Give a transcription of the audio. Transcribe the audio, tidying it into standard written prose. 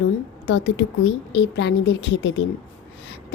ততটুকুই এই প্রাণীদের খেতে দিন।